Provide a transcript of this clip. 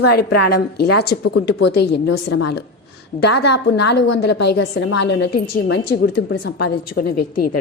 వాడి ప్రాణం ఇలా చెప్పుకుంటూ పోతే ఎన్నో సినిమాలు. దాదాపు 400 పైగా సినిమాల్లో నటించి మంచి గుర్తింపును సంపాదించుకున్న వ్యక్తి ఇతడు.